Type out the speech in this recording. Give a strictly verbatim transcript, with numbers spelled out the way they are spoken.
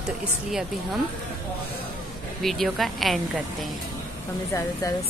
तो इसलिए अभी हम वीडियो का एंड करते हैं। हमें ज़्यादा से ज़्यादा।